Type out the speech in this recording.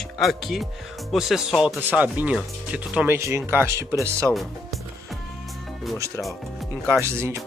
Aqui você solta essa abinha, que é totalmente de encaixe de pressão, ó. Vou mostrar, ó. Encaixezinho de